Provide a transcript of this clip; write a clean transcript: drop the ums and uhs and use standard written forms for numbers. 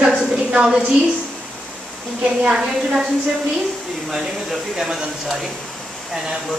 From Super Technologies. And can we have your introduction, sir, please? My name is Rafiq Ahmed Ansari and I am